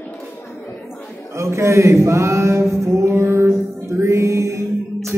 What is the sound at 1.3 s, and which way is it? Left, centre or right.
Speech, right.